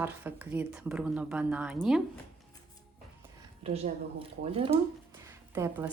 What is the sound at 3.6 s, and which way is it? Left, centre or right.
A woman's voice, centre.